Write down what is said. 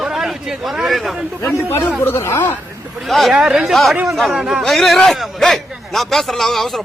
ரெண்டு படிவம் கொடுக்குறோம். ரெண்டு படிவம் தரானா? இரு, இரு. டேய், நான் பேசுறேன், அவசரம்.